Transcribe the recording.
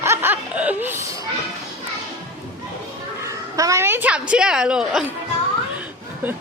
ทำไมไม่ฉับเชือกอะลูก